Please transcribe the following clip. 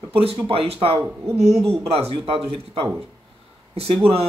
É por isso que o país está, o mundo, o Brasil está do jeito que está hoje. Insegurança.